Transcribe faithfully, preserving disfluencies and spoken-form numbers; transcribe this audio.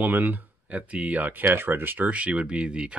Woman at the uh, cash register. She would be the